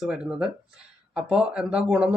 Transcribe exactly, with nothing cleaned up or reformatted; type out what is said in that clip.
വരുന്നത്. അപ്പോൾ എന്താ ഗുണം?